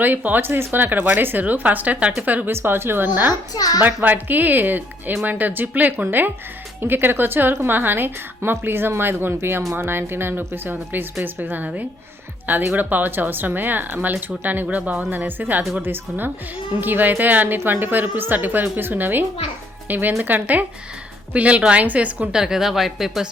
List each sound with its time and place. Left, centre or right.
0.0 s speech: right
2.5 s a woman's voice: right
3.5 s a child's voice: left
3.8 s a woman's voice: right
22.3 s speech: centre